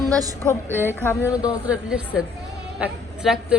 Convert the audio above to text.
Bunda şu kamyonu doldurabilirsin. Bak, traktör.